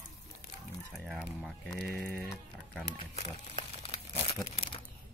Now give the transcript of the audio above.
Ini saya memakai pakan Ebot Robert.